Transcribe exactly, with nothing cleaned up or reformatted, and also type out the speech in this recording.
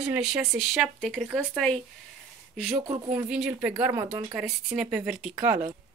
Paginile șase șapte, cred că ăsta e jocul cu învinge pe Garmadon care se ține pe verticală.